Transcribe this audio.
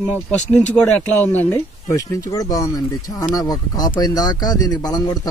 First నుంచి కూడా ఎట్లా ఉందండి? ఫస్ట్ నుంచి కూడా బాగుందండి. చాలా ఒక కాపు అయిన దాకా దీనికి బలం కూడా.